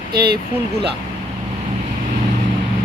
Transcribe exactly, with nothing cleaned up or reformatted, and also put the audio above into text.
এই ফুলগুলা।